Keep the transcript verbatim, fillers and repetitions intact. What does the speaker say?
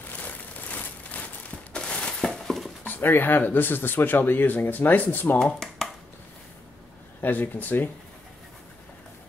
So there you have it. This is the switch I'll be using. It's nice and small, as you can see.